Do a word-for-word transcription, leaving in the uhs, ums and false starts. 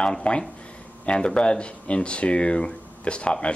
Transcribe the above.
Point, and the red into this top measure.